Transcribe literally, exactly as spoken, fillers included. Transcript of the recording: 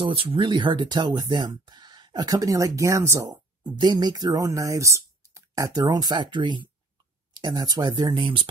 So it's really hard to tell with them. A company like Ganzo, they make their own knives at their own factory, and that's why their names